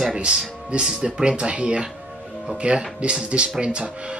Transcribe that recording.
Service. This is the printer here. Okay, this is this printer.